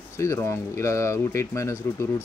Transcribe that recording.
So ఇది wrong. ఇలా root 8 minus root 2 root.